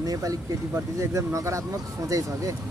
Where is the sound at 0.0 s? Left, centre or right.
Right.